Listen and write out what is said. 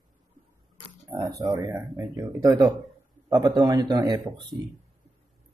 Sorry ha. Medyo, ito. Papatungan nyo ito ng epoxy.